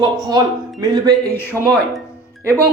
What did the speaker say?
ফল মিলবে এই সময়। এবং।